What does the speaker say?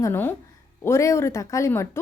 ஒரே ஒரு தக்காளி மட்டும்.